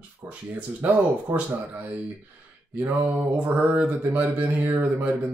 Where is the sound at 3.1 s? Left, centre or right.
Right.